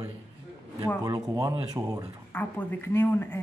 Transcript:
Del pueblo cubano y de sus obreros. Αποδεικνύουν.